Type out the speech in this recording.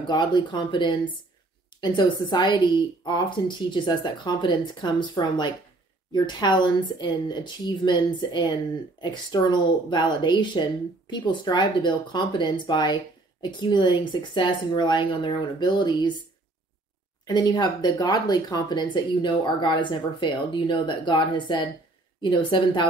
Godly confidence. And so society often teaches us that confidence comes from like your talents and achievements and external validation. People strive to build confidence by accumulating success and relying on their own abilities. And then you have the godly confidence that you know our God has never failed. You know that God has said, 7,000